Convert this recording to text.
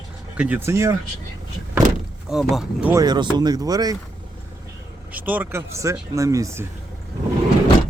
Кондиціонер. Оба, двоє розсувних дверей. Шторка, все на місці.